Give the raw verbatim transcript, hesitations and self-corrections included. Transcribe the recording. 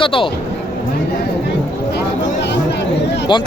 কত?